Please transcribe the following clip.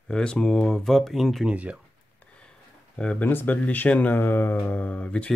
اسمه Vape in Tunisia. بالنسبة ل les chaînes vite fait.